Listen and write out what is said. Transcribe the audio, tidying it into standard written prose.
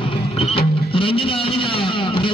Rangina.